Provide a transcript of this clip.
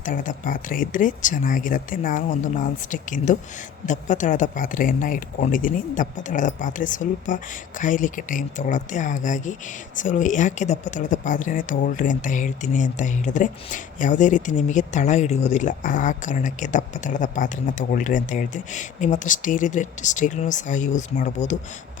ತಳದ ಪಾತ್ರೆ ಇದ್ದರೆ ಚೆನ್ನಾಗಿರುತ್ತೆ. ನಾನು ಒಂದು ನಾನ್ ಸ್ಟಿಕ್ಕಿಂದು ದಪ್ಪ ತಳದ ಪಾತ್ರೆಯನ್ನು ಇಟ್ಕೊಂಡಿದ್ದೀನಿ. ದಪ್ಪ ತಳದ ಪಾತ್ರೆ ಸ್ವಲ್ಪ ಕಾಯಲಿಕ್ಕೆ ಟೈಮ್ ತೊಗೊಳತ್ತೆ. ಹಾಗಾಗಿ ಯಾಕೆ ದಪ್ಪ ತಳದ ಪಾತ್ರೆನೇ ತೊಗೊಳ್ರಿ ಅಂತ ಹೇಳ್ತೀನಿ ಅಂತ ಹೇಳಿದ್ರೆ, ಯಾವುದೇ ರೀತಿ ನಿಮಗೆ ತಳ ಹಿಡಿಯೋದಿಲ್ಲ. ಆ ಕಾರಣಕ್ಕೆ ದಪ್ಪ ತಳದ ಪಾತ್ರೆನ ತೊಗೊಳ್ರಿ ಅಂತ ಹೇಳ್ತೀನಿ. ನಿಮ್ಮ ಹತ್ರ ಸ್ಟೀಲ್ ಇದ್ದರೆ ಸ್ಟೀಲನ್ನು ಸಹ ಯೂಸ್ ಮಾಡ್ಬೋದು.